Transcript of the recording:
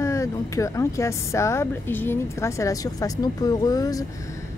Donc incassable, hygiénique grâce à la surface non poreuse.